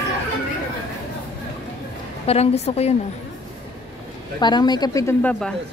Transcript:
Parang gusto ko yun ah. Parang may kape dun, baba.